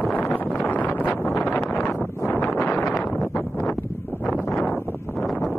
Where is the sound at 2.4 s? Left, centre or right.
Centre.